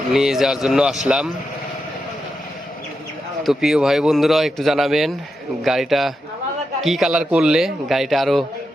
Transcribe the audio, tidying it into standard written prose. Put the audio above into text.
নিয়ে যাওয়ার জন্য আসলাম। তো প্রিয় ভাই বন্ধুরা, একটু জানাবেন গাড়িটা কি কালার করলে গাড়িটা আরো।